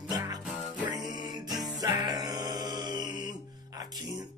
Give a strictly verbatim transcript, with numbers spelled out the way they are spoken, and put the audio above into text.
My brain design. I can't.